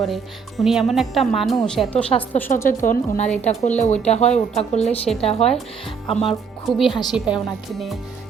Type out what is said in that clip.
উনি এমন একটা মানুষ, এত স্বাস্থ্য সচেতন, ওনার এটা করলে ওইটা হয়, ওটা করলে সেটা হয়। আমার খুবই হাসি পায় ওনাকে নিয়ে।